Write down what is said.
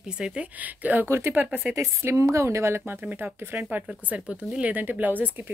Piece అయితే kurti purpose అయితే స్లిమ్గా ఉండే వాళ్ళకి మాత్రమే టాప్కి ఫ్రంట్ పార్ట్ వరకు సరిపోతుంది, లేదంటే బ్లౌజెస్కి.